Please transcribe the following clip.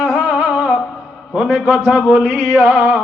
ফোনে কথা বলিয়া।